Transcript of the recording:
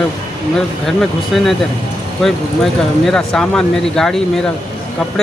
मेरे घर में घुसने नहीं दे रहे कोई। मैं मेरा सामान, मेरी गाड़ी, मेरा कपड़े।